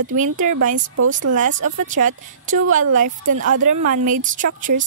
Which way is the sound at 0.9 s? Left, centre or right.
Right.